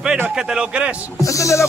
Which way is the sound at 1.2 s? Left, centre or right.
Left.